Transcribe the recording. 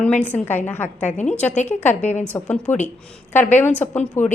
ಒಣಮೆಣ್ಸಿನ್ಕಾಯಿನ ಹಾಕ್ತಾಯಿದ್ದೀನಿ. ಜೊತೆಗೆ ಕರ್ಬೇವಿನ ಸೊಪ್ಪಿನ ಪುಡಿ. ಕರ್ಬೇವಿನ ಸೊಪ್ಪಿನ ಪುಡಿ.